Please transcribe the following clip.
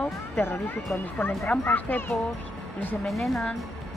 Terrorífico, les ponen trampas, cepos, les envenenan.